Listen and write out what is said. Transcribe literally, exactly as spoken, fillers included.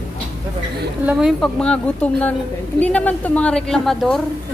Alam mo yung pag mga gutom na, hindi naman to mga reklamador.